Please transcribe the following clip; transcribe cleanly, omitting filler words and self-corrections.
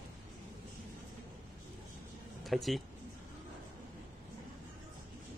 开机。